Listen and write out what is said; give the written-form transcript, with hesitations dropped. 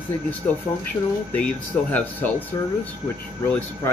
Everything is still functional. They even still have cell service, which really surprised.